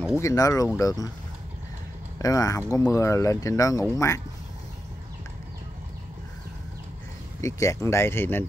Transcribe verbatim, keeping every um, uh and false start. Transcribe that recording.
Ngủ trên đó luôn được. Nếu mà không có mưa là lên trên đó ngủ mát. Chứ kẹt ở đây thì nên.